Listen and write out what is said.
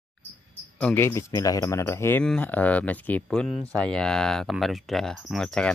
Oke, bismillahirrahmanirrahim. Meskipun saya kemarin sudah mengerjakan.